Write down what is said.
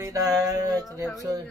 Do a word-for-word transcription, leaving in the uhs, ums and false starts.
ដែរជំរាបសួរ។